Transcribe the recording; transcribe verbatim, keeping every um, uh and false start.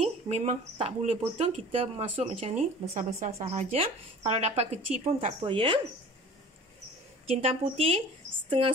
Memang tak boleh potong, kita masuk macam ni besar-besar sahaja. Kalau dapat kecil pun tak apa ya. Jintan putih setengah.